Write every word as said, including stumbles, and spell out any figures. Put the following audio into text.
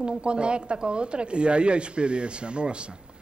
Não conecta com a outra. E aí a experiência nossa.